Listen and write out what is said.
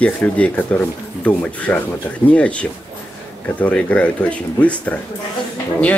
Тех людей, которым думать в шахматах не о чем, которые играют очень быстро. Не.